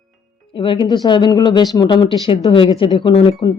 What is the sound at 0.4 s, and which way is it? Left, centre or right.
Speech, left.